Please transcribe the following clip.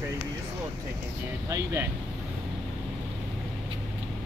Crazy, just a little ticket, dude. How you been?